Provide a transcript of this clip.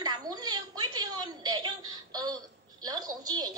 Đã muốn quyết ly hôn để cho lớn cũng chi ở.